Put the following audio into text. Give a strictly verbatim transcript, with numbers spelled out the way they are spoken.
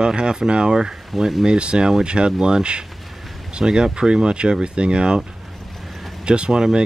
About half an hour, went and made a sandwich, had lunch. So I got pretty much everything out. Just want to make